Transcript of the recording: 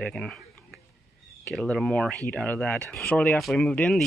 I can get a little more heat out of that. Shortly after we moved in,